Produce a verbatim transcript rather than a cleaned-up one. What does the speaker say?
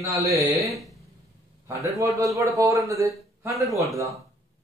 அப்படின்னாலே hundred what பல்போட power என்னது? Hundred what தான்.